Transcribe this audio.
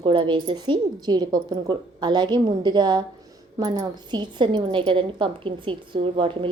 కూడా వేసేసి జీడిపప్పును కూడా, అలాగే ముందుగా మన సీడ్స్ అన్నీ ఉన్నాయి కదండి, pumpkin seeds, water.